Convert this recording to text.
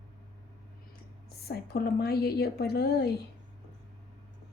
ใส่ผลไม้เยอะๆไปเลย